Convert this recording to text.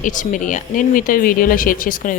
It's Miriya. నేను మీతో ఈ వీడియోలో షేర్ చేసుకునే